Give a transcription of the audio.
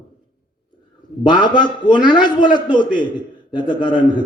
बाबा कोणालाच बोलत नव्हते. त्याचं कारण.